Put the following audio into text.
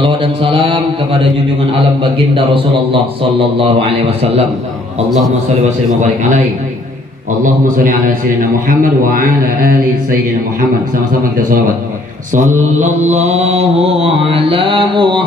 Salawat dan salam kepada junjungan alam baginda Rasulullah sallallahu alaihi wasallam. Allahumma salli wa sallim wa barik alaihi. Allahumma salli ala sayyidina Muhammad wa ala ali sayyidina Muhammad. Sama-sama kita salawat. Sallallahu ala.